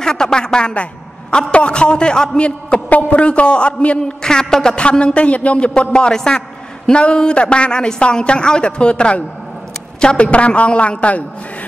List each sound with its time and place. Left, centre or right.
0.0 s a man's voice: centre